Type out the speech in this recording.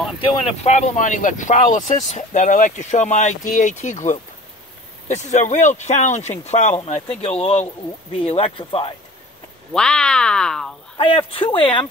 I'm doing a problem on electrolysis that I like to show my DAT group. This is a real challenging problem, and I think you'll all be electrified. Wow! I have 2 amps.